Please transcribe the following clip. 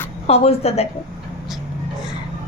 অবস্থা দেখো।